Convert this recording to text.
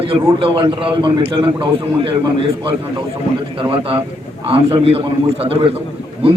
రోడ్లు అంటారు, అవి మనం ఎట్లయినా కూడా అవసరం ఉంటే అవి మనం వేసుకోవాల్సిన అవసరం ఉంటుంది. తర్వాత ఆ అంశం మీద మనము శ్రద్ధ పెడతాం. ముందు.